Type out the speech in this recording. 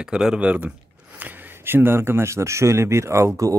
Karar verdim. Şimdi arkadaşlar şöyle bir algı.